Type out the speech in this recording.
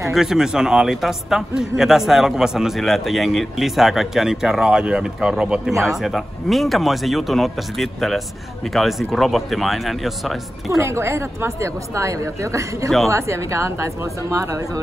Kysymys on Alitasta. Ja tässä elokuvassa on silleen, että jengi lisää kaikkia niitä raajoja, mitkä on robottimaisia. Minkämoisen jutun ottaisit itsellesi, mikä olisi niinku robottimainen, jos saisit? Niinku ehdottomasti joku style juttu, joku asia, mikä antaisi mulle sen mahdollisuuden.